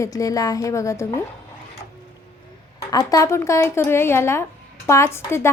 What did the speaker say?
घेतलेला आहे बघा तुम्ही. आता आपण काय करूया, याला 5 ते 10.